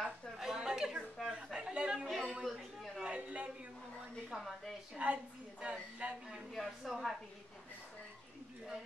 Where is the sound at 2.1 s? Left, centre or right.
Centre.